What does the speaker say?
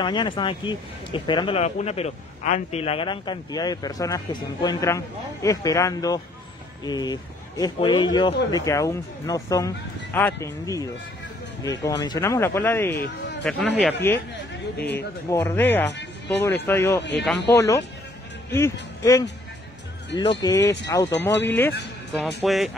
Mañana están aquí esperando la vacuna, pero ante la gran cantidad de personas que se encuentran esperando, es por ello de que aún no son atendidos. Como mencionamos, la cola de personas de a pie bordea todo el estadio Campolo, y en lo que es automóviles, como puede